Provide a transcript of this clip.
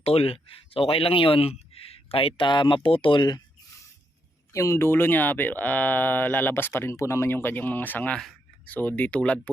So okay lang yon kahit maputol yung dulo niya, pero lalabas pa rin po naman yung kanyang mga sanga. So di tulad po.